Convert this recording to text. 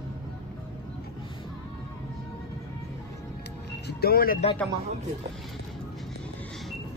She's throwing it back at my humper.